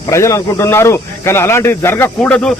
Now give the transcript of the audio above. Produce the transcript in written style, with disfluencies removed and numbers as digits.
ప్రజలు అనుకుంటున్నారు. కానీ అలాంటిది జరగకూడదు.